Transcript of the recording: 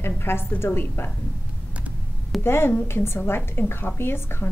And press the delete button. You then can select and copy its content.